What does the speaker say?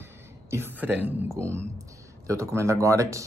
E frango. Eu tô comendo agora aqui.